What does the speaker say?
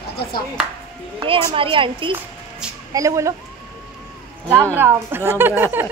ये हमारी aunty, hello बोलो, राम राम। राम राम।